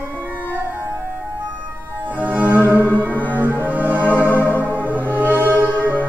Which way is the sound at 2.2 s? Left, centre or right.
Right.